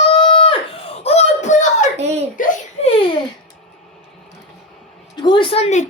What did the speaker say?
Akpınar! Değil. Değil mi? Gol zannettim.